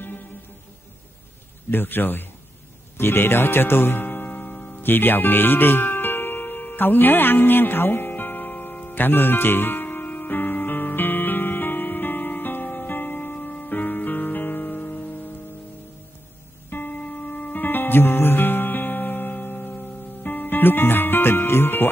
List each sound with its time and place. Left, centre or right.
1.7 s speech: left
4.0 s music: left
4.8 s speech: left
8.1 s music: left
16.7 s music: left
20.5 s speech: left